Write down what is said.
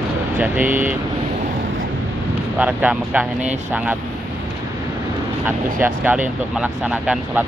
Jadi warga Mekah ini sangat antusias sekali untuk melaksanakan sholat.